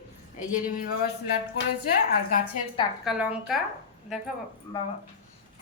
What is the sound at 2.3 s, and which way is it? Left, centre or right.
Speech, left.